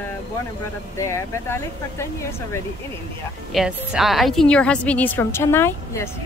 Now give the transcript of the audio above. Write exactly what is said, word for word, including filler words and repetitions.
Born and brought up there, but I lived for ten years already in India. Yes, I, I think your husband is from Chennai. Yes.